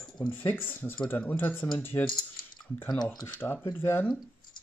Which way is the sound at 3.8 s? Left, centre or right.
Left.